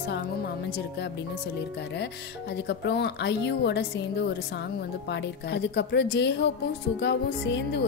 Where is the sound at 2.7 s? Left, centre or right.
Left.